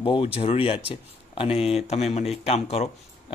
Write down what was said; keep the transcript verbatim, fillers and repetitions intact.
બહુ જરૂરિયાત છે. અને તમે મને એક કામ કરો.